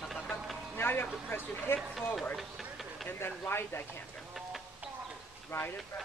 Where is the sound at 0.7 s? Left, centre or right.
Left.